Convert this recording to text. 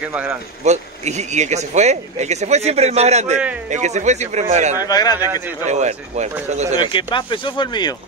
El más grande. ¿Y el que se fue? El que se fue siempre el más grande. El que se fue siempre el más grande. El más grande que se fue. Bueno, son cosas. El que más pesó fue el mío.